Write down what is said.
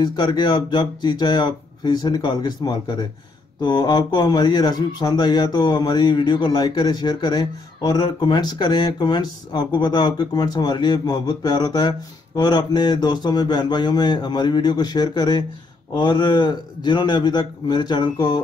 करके आप जब चीज़ चाहे आप फ्रिज से निकाल के इस्तेमाल करें। तो आपको हमारी ये रेसिपी पसंद आई है तो हमारी वीडियो को लाइक करें, शेयर करें और कमेंट्स करें। कमेंट्स आपको पता है आपके कमेंट्स हमारे लिए मोहब्बत प्यार होता है। और अपने दोस्तों में, बहन भाइयों में हमारी वीडियो को शेयर करें। और जिन्होंने अभी तक मेरे चैनल को